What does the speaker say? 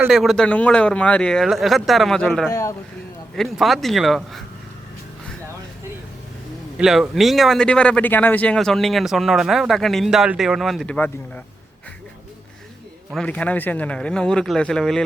கொடுத்தேன்னு உங்களை ஒரு மாதிரி எகத்தாரமாக சொல்கிறேன். என்ன பார்த்தீங்களோ? இல்லை, நீங்கள் வந்துட்டு இவரை பற்றி கன விஷயங்கள் சொன்னீங்கன்னு சொன்ன உடனே டக்குன்னு இந்த ஆள்கிட்ட ஒன்று வந்துட்டு பார்த்தீங்களா? உன்னை இப்படி கன விஷயம் சொன்னார். என்ன ஊருக்குள்ள சில வெளியில்.